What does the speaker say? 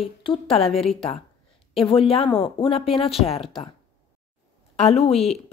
Tutta la verità e vogliamo una pena certa. A lui.